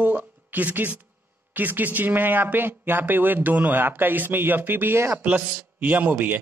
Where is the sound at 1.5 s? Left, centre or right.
Right.